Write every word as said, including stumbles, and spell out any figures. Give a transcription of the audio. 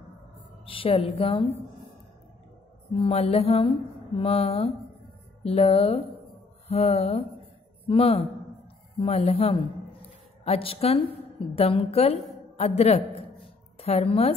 शलगम, मलहम, म ल ह म, मलहम। अचकन, दमकल, अदरक, थर्मस।